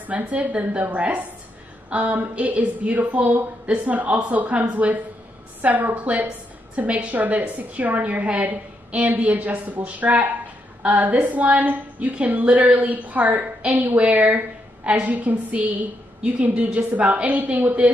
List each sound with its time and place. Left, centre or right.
0.0 s a woman's voice: right